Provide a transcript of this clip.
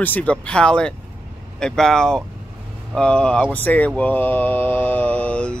Received a pallet about, I would say it was